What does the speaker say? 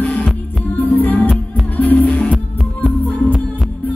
ที่จะรักไกลๆ